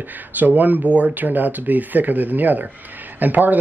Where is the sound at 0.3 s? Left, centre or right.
Right.